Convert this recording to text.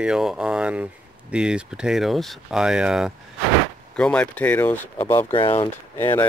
Video on these potatoes. I grow my potatoes above ground, and I